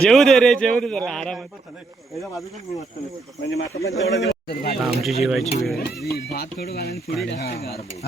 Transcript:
जेवू दे रे, जेवू दे जरा आरामात. म्हणजे आमची जेवायची वेळ आहे.